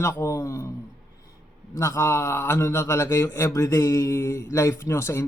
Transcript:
Na kung naka ano na talaga yung everyday life nyo sa.